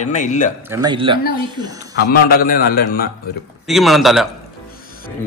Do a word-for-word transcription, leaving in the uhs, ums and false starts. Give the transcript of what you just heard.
എണ്ണ ഇല്ല, എണ്ണ ഇല്ല. അമ്മ ഉണ്ടാക്കുന്നതിന് നല്ല എണ്ണ വരും. എനിക്കും വേണം തല.